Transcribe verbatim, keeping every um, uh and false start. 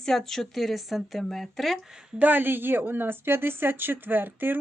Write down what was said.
чотири сантиметри. Далі є у нас п'ятдесят четвертий.